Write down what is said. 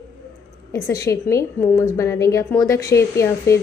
ऐसा शेप में मोमोज़ बना देंगे। आप मोदक शेप या फिर।